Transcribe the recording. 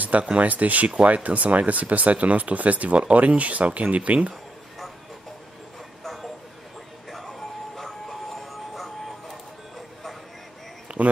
Acum este Chic White, însă mai găsit pe site-ul nostru Festival Orange sau Candy Pink.